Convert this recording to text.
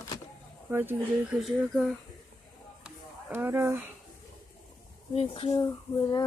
Ada.